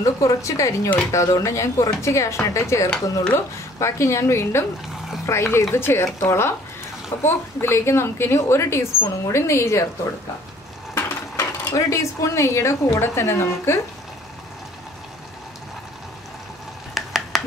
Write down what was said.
കുറച്ച് കരിഞ്ഞു പോയിട്ടോ, അതുകൊണ്ട് ഞാൻ കുറച്ച് കാഷ്നട്ടേ ചേർക്കുന്നുള്ളൂ. ബാക്കി ഞാൻ വീണ്ടും ഫ്രൈ ചെയ്ത് ചേർത്തോളാം. അപ്പോൾ ഇതിലേക്ക് നമുക്കിനി ഒരു ടീസ്പൂണും കൂടി നെയ്യ് ചേർത്ത് കൊടുക്കാം. ഒരു ടീസ്പൂൺ നെയ്യുടെ കൂടെ തന്നെ നമുക്ക്